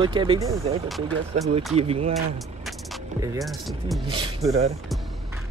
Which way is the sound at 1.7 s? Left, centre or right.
Centre.